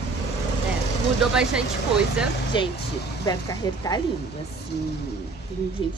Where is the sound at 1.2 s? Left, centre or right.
Centre.